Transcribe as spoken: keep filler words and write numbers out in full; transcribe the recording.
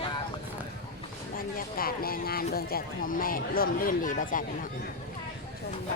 บรรยากาศในงานเบิ่งจากหอมแม่ร่มรื่นดีบ่จ้าพี่น้อง ชม.